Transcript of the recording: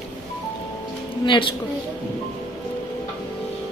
నేర్చుకో.